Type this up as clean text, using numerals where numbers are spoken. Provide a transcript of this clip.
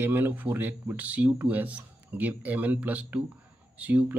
MnO4 react with Cu2S give Mn plus 2, Cu plus.